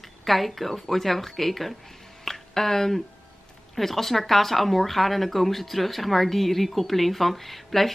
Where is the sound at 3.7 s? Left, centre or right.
Centre.